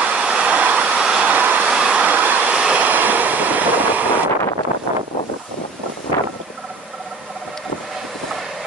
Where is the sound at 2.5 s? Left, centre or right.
Right.